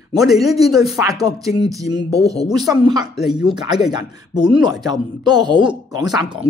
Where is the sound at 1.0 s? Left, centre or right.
Centre.